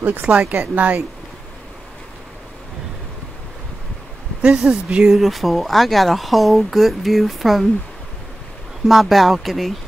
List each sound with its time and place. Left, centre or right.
0.0 s speech: right
4.4 s speech: centre
5.1 s speech: centre
8.8 s speech: centre